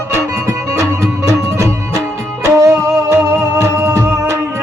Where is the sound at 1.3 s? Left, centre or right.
Right.